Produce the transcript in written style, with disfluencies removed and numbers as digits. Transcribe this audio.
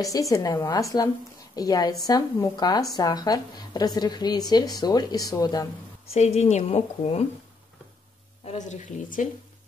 Растительное масло, яйца, мука, сахар, разрыхлитель, соль и сода. Соединим муку, разрыхлитель.